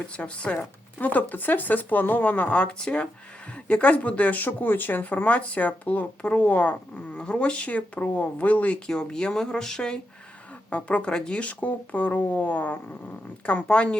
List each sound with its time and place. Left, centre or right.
0.2 s speech: centre
8.9 s speech: centre; by 12.8 s left
13.4 s speech: centre